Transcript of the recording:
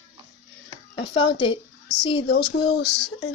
I found it. See those wheels?